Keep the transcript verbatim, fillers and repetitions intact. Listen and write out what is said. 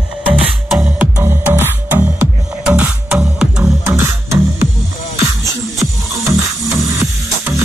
(no speech)